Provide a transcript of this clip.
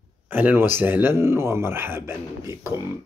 أهلا وسهلا ومرحبا بكم.